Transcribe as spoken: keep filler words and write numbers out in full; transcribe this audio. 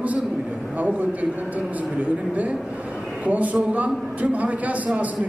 Bile, Hava Kuvvetleri Komutanımızın bile önünde konsoldan tüm harekat sahasını